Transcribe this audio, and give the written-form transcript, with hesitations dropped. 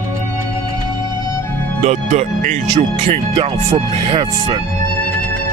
Another angel came down from heaven.